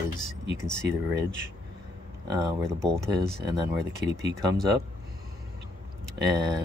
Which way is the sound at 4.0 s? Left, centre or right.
Right.